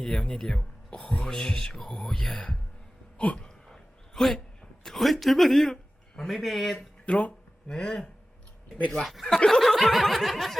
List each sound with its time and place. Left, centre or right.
0.0 s speech: centre
3.2 s speech: left
3.7 s a sound: centre
4.9 s speech: centre
7.0 s speech: left
7.7 s speech: centre
9.2 s speech: centre
9.6 s snicker: centre
10.2 s speech: centre